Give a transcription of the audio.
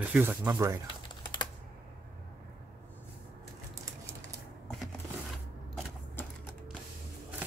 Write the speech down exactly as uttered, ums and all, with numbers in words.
It feels like in my brain.